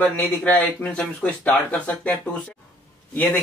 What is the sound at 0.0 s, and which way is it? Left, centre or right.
Speech, centre.